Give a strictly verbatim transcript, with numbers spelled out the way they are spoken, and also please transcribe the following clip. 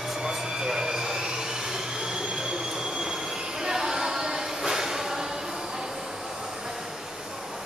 She wants to.